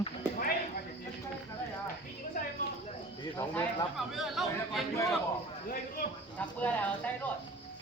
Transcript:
ตี 2 เมตรครับ ถ้าเปื่อยแล้วใส่โลด